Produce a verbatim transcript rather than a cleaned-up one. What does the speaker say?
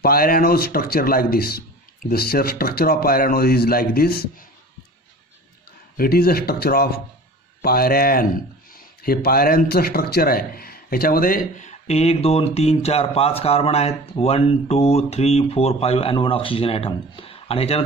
Pyranose structure like this. The structure of pyranose is like this. It is a structure of pyran. Hey पायरॅनचं structure आहे. याच्यामध्ये एक, दोन, तीन, चार, पाच कार्बन आहेत. One, two, three, four, five and one oxygen atom. आणि याच्यानंतर.